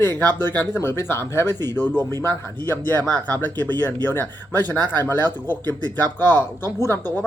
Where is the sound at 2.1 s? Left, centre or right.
Left.